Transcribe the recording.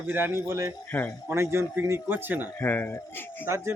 বিরিয়ানি বলে অনেকজন পিকনিক করছে না, তার জন্য।